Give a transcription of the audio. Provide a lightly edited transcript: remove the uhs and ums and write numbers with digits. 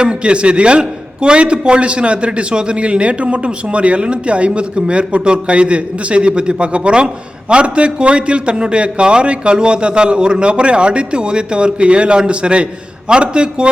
முக்கிய செய்திகள். குவைத் போலீசின் அதிரடி சோதனையில் நேற்று மட்டும் சுமார் 750க்கும் மேற்பட்டோர் கைது. இந்த செய்தியை பற்றி பார்க்க போறோம். அடுத்து குவைத்தில் தன்னுடைய காரை கழுவாததால் ஒரு நபரை அடித்து உதைத்தவருக்கு 7 ஆண்டு சிறை. அடுத்து.